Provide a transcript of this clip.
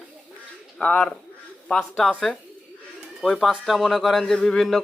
আর 5টা আছে। ওই 5টা মনে করেন যে বিভিন্ন।